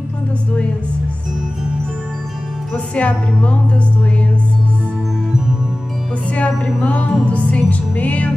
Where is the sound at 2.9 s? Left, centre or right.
Left.